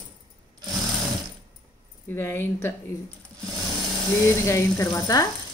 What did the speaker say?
ఇది క్లీన్గా అయిన తర్వాత.